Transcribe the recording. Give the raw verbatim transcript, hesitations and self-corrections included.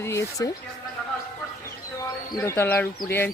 দিয়েছে দোতলার উপরে আর।